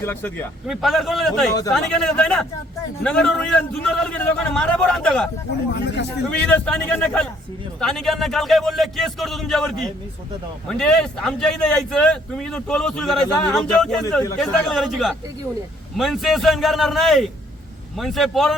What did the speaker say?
लक्षात घ्या. तुम्ही पगार कोणाला देताय? स्थानिकांना देताय ना? नगरवरून इथं जुन्नर तालुक्याच्या लोकांना माराबर आणता का तुम्ही? इथं स्थानिकांना काल काय बोलले? केस करतो तुमच्यावरती. म्हणजे आमच्या इथं यायचं, तुम्ही इथं टोल वसूल करायचा, आमच्यावर केस दाखल करायची का? मनसे सहन करणार नाही. मनसे पोर.